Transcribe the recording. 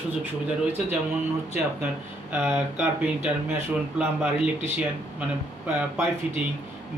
সুযোগ সুবিধা রয়েছে, যেমন হচ্ছে আপনার carpenter, mason, plumber, electrician, মানে পাইপ ফিটিং।